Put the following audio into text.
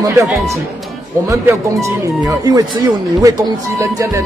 我们不要攻击，我们不要攻击你女儿，因为只有你会攻击人家的。